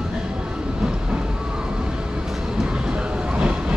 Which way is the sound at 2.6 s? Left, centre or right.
Centre.